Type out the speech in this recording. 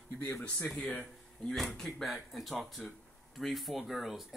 You'd be able to sit here and you'd be able to kick back and talk to 3, 4 girls.